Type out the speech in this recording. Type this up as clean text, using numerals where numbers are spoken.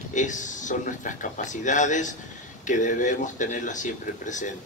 Son nuestras capacidades que debemos tenerlas siempre presentes.